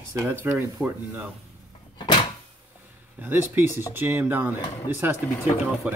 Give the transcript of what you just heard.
So that's very important to know. Now this piece is jammed on there. This has to be taken off with